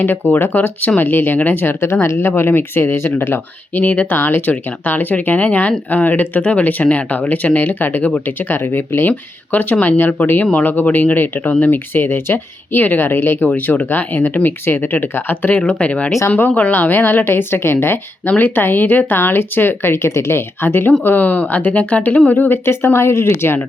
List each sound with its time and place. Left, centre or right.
0.0 s speech: left
1.8 s speech: left
15.5 s speech: centre; by 23.6 s left